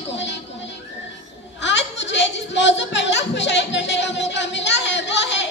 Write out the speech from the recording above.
आज मुझे जिस मौजू पर लफ्ज़ कुशाई करने का मौका मिला है वो है।